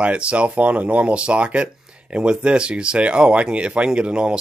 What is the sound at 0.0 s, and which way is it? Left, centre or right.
Speech, centre.